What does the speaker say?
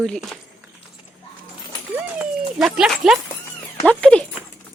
Luck luck luck ಲಕ್ಕದೆ.